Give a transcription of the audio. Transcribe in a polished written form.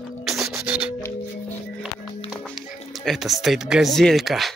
Это стоит газелька.